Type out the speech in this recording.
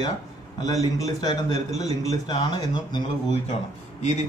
അല്ല link list ആയിട്ടും തരത്തില്ല, ലിങ്ക് ലിസ്റ്റ് ആണ് എന്നും നിങ്ങൾ ഊഹിച്ചോണം. ഈ.